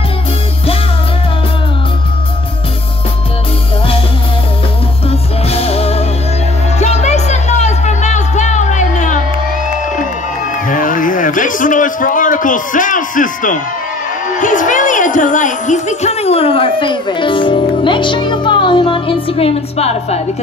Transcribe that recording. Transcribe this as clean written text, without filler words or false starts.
Yo, make some noise for Mouse Powell right now. Hell yeah. Make some noise for Artikal Sound System. He's really a delight. He's becoming one of our favorites. Make sure you follow him on Instagram and Spotify because